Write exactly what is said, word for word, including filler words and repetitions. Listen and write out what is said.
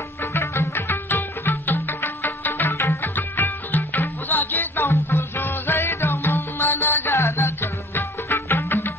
Kusa kiɗan ku sosai domin manaja na.